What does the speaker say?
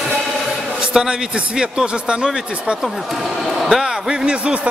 Становитесь, свет тоже становитесь, потом... Да, вы внизу.